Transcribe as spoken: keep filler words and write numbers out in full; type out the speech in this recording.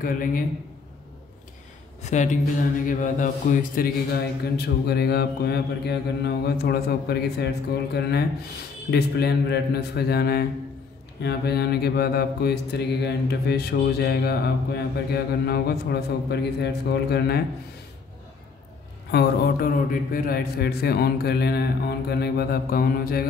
कर लेंगे। सेटिंग पे जाने के बाद आपको इस तरीके का आइकन शो करेगा। आपको यहाँ पर क्या करना होगा, थोड़ा सा ऊपर की साइड स्क्रॉल करना है, display and brightness पर जाना है। यहाँ पे जाने के बाद आपको इस तरीके का इंटरफेस शो हो जाएगा। आपको यहाँ पर क्या करना होगा, थोड़ा सा ऊपर की साइड स्क्रॉल करना है और ऑटो रोटेट पे राइट साइड से ऑन कर लेना है। ऑन करने के बाद आपका ऑन हो जाएगा।